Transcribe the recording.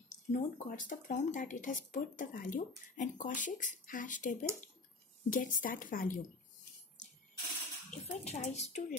Node got the prompt that it has put the value, and Kaushik's hash table gets that value. If I try to